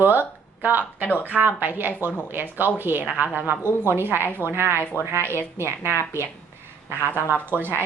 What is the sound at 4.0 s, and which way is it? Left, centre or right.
A woman's voice, right.